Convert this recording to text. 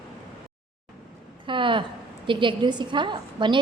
ค่ะ เด็กๆดูสิคะวันนี้